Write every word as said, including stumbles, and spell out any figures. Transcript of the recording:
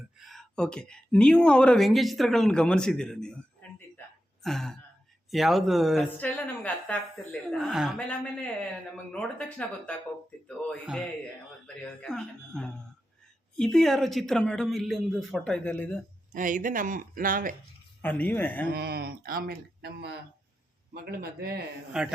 Okay, ನೀವು ಅವರ ವ್ಯಂಗ್ಯ ಚಿತ್ರಗಳನ್ನು ಗಮನಿಸಿದ್ದೀರಾ ನೀವು? ಖಂಡಿತ. ಹಾಂ, ಯಾವುದು? ಫಸ್ಟ್ ಎಲ್ಲ ನಮ್ಗೆ ಅರ್ಥ ಆಗ್ತಿರ್ಲಿಲ್ಲ. ಆಮೇಲೆ ಆಮೇಲೆ ನಮಗ್ ನೋಡಿದ ತಕ್ಷಣ ಗೊತ್ತಾಗ್ ಹೋಗ್ತಿತ್ತು, ಓ ಇದೇ ಅವ್ರು ಬರೆಯೋ ಕ್ಯಾಪ್ಷನ್ ಅಂತ. ಆ, ಇದು ಯಾರ ಚಿತ್ರ ಮೇಡಮ್? ಇಲ್ಲಿ ಒಂದು ಫೋಟೋ ಇದೆ ಅಲ್ಲ ಇದು? ಆ, ಇದು ನಮ್ ನಾವೇ. ಆ, ನೀವೇ? ಹ್ಮ್ ಆಮೇಲೆ ನಮ್ಮ ಮಗಳ ಮದ್ವೆ.